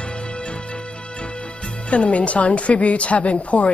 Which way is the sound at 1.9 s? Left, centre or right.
Left.